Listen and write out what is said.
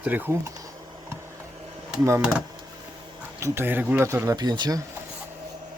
Strychu. Mamy tutaj regulator napięcia.